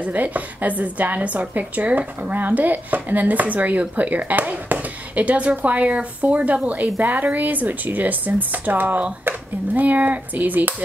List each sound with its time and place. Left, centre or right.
0.0 s speech: right